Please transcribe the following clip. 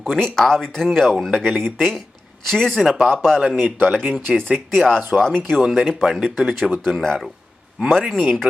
ఆ విధంగా ఉండగలిగితే చేసిన పాపాలన్నీ తొలగించే శక్తి ఆ స్వామికి ఉందని పండితులు చెబుతున్నారు. మరిన్ని.